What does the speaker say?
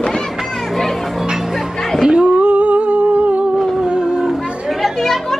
Luz.